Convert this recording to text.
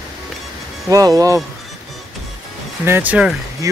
Wow, wow. Nature.